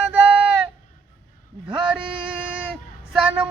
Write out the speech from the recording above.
दे धरी।